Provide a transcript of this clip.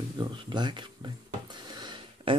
It goes black. And